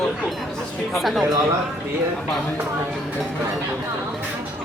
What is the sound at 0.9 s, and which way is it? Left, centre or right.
Speech, centre.